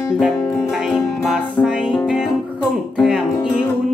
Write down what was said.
Lần này mà say em không thèm yêu.